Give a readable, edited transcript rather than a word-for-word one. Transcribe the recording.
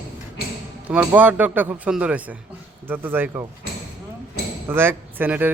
তোমার বহার ডগটা খুব সুন্দর হয়েছে, যত যাই কও। তো দেখ স্যানিটারি।